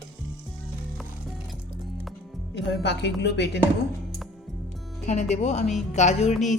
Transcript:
এভাবে বাকিগুলো বেটে নেব। এখানে দেব আমি গাজর নিয়ে।